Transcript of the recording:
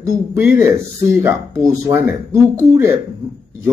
သူပေးတဲ့ဆေးကပိုစွမ်းတယ်။ သူကူးတဲ့